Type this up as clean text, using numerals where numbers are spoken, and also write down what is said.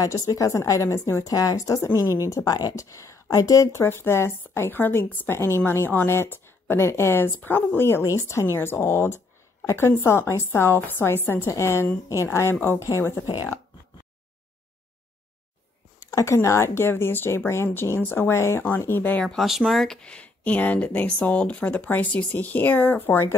Just because an item is new with tags doesn't mean you need to buy it. I did thrift this. I hardly spent any money on it, but it is probably at least 10 years old. I couldn't sell it myself, so I sent it in, and I am okay with the payout. I could not give these J Brand jeans away on eBay or Poshmark, and they sold for the price you see here for a good